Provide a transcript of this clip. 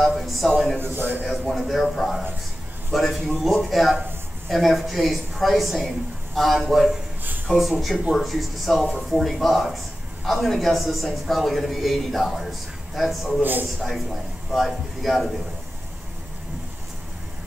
Up and selling it as one of their products. But if you look at MFJ's pricing on what Coastal Chipworks used to sell for 40 bucks, I'm gonna guess this thing's probably gonna be $80. That's a little stifling, but if you gotta do it.